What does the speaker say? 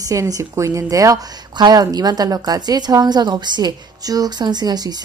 CN은 짚고 있는데요. 과연 2만 달러까지 저항선 없이 쭉 상승할 수 있을까요?